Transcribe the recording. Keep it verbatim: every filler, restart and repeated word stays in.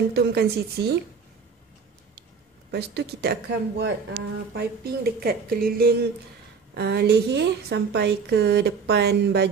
Cantumkan sisi. Lepas tu kita akan buat uh, piping dekat keliling uh, leher sampai ke depan baju.